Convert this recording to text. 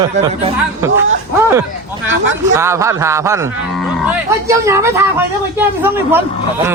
5,000 5,000 ไอ้เจียวหยาไม่ทาข่อยเดี๋ยวข่อยแก้ไปส่งให้ผล